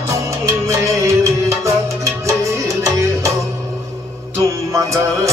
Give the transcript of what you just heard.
तुम मेरी तकदीर हो, तुम मगर।